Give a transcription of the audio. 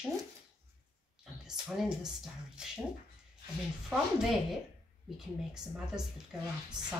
And this one in this direction. And then from there, we can make some others that go outside.